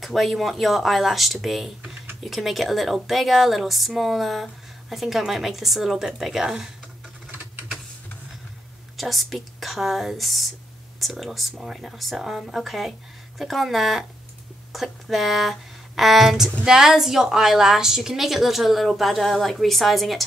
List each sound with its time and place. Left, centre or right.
0.0 s speech: centre
8.9 s speech: centre